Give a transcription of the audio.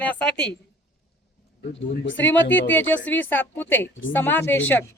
करण्यासाठी श्रीमती तेजस्वी सातपुते, समादेशक.